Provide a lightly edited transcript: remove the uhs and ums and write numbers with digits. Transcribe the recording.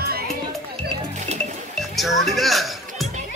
Turn it up.